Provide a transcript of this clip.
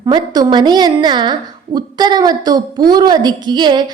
ಮತ್ತು ಮನೆಯನ್ನ ಉತ್ತರ ಮತ್ತು ಪೂರ್ವ ದಿಕ್ಕಿಗೆ.